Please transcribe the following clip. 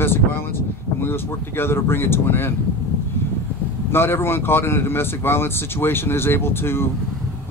Domestic violence, and we must work together to bring it to an end. Not everyone caught in a domestic violence situation is able to